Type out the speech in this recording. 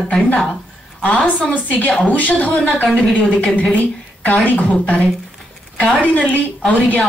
ತಂಡ ಆ ಸಮಸ್ಯೆಗೆ ಔಷಧವನ್ನ ಕಂಡುಹಿಡಿಯೋದಕ್ಕೆ ಅಂತ ಹೇಳಿ ಕಾಡಿಗೆ ಹೋಗ್ತಾರೆ. ಕಾಡಿನಲ್ಲಿ ಅವರಿಗೆ.